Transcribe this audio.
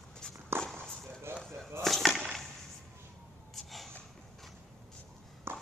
Step up, step up.